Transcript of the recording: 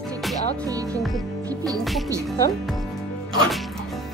Take you out so you can pee pee and poopy, huh?